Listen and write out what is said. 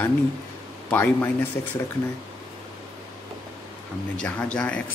यानी pi minus x रखना है। हमने जहां जहां x।